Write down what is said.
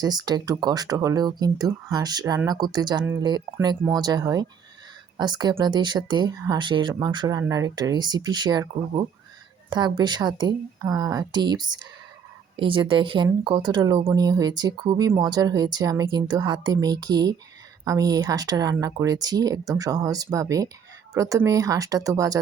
প্রসেসটা একটু কষ্ট হলেও কিন্তু হাঁস রান্না করতে জানলে অনেক মজা হয়। আজকে আপনাদের সাথে হাঁসের মাংস রান্নার একটা রেসিপি শেয়ার করব, থাকবে সাথে টিপস। এই যে দেখেন কতটা লোভনীয় হয়েছে, খুবই মজার হয়েছে। আমি কিন্তু হাতে মেখে আমি এই হাঁসটা রান্না করেছি একদম সহজভাবে। প্রথমে হাঁসটা তো বাজার